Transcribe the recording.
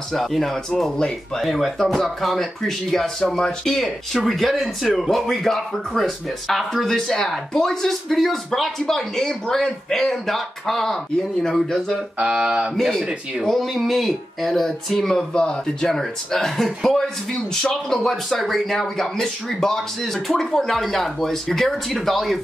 So, you know, it's a little late, but anyway, thumbs up, comment. Appreciate you guys so much. Ian, should we get into what we got for Christmas after this ad? Boys, this video is brought to you by NameBrandFam.com. Ian, you know who does that? Me. Yes, it's you. Only me and a team of degenerates. Boys, if you shop on the website right now, we got mystery boxes. They're $24.99, boys. You're guaranteed a value of